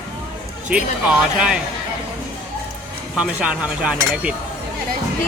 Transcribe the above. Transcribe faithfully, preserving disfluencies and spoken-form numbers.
ชีสอ๋อใช่ พาเมซานพาเมซานอย่าเรียกผิด พี่